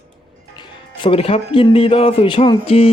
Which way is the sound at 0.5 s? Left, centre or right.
Left.